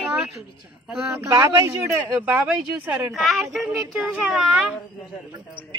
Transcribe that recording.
బాబాయ్ చూసారంట. చూసావా?